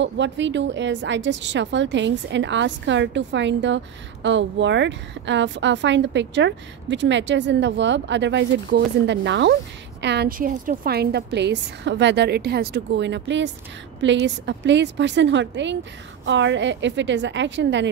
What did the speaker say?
What we do is I just shuffle things and ask her to find the word, find the picture which matches in the verb, otherwise it goes in the noun, and she has to find the place, whether it has to go in a place, person or thing, or if it is an action then.